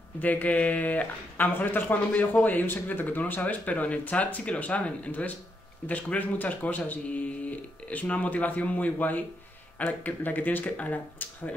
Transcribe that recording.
De que a lo mejor estás jugando un videojuego y hay un secreto que tú no sabes, pero en el chat sí que lo saben. Entonces descubres muchas cosas y es una motivación muy guay a la que tienes que... A la, joder,